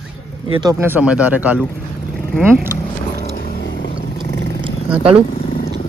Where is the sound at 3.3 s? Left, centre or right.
Left.